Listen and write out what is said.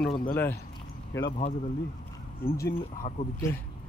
ನೋಡಿದ್ಮೇಲೆ ಕೆಳಭಾಗದಲ್ಲಿ ಇಂಜಿನ್ ಹಾಕೋದಕ್ಕೆ.